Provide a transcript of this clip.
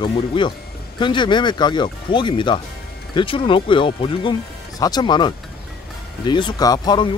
건물이고요. 현재 매매 가격 9억입니다. 대출은 없고요. 보증금 4천만원. 이제 인수가 8억.